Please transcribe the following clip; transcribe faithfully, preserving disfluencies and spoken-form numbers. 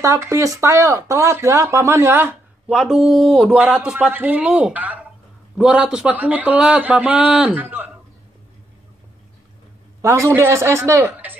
Tapi style telat ya, paman ya. Waduh, dua ratus empat puluh. dua ratus empat puluh telat, paman. Langsung di S S D.